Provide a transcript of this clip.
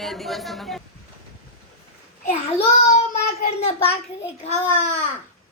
દિવસના. એ હાલો, માખણના ભાખરી ખાવા.